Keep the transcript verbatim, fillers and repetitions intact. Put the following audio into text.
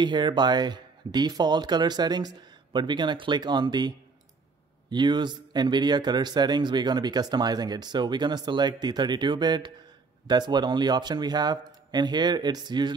Here by default color settings, but we're gonna click on the use NVIDIA color settings. We're gonna be customizing it. So we're gonna select the thirty-two bit. That's what only option we have. And here it's usually